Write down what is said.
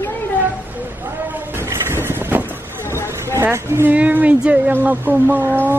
Nah, ini meja yang aku mau.